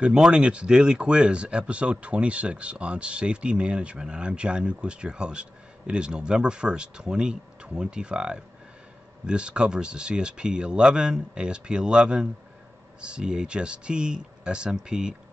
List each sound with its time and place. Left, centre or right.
0.0 s speech: centre